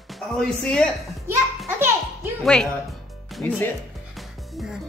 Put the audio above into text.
Oh, you see it? Yep. Okay. You wait. You see it? No.